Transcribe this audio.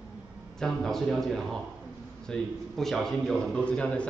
这样老师了解了哈，所以不小心有很多资料在上。